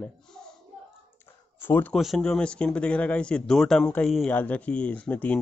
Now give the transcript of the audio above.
है। Fourth question जो हमें स्क्रीन पे दिख रहा है गाइस, ये दो टर्म का ही है, याद रखिए, इसमें तीन।